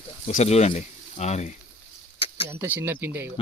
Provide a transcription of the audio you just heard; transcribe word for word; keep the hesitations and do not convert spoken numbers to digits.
ఒకసారి చూడండి. ఆరే. ఎంత చిన్న పిందె ఇగో.